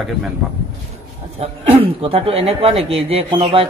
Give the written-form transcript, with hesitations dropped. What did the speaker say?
লাগে main part. আচ্ছা, কথাটো এনেকুৱা নেকি যে কোনোবাই